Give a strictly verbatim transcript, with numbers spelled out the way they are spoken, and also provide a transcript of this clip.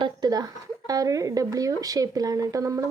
Correct ഇതാ ആ ഒരു ഡബ്ല്യു ഷേപ്പിലാണ് കേട്ടോ നമ്മൾ.